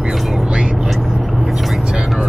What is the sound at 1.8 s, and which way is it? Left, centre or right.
Vehicle, centre.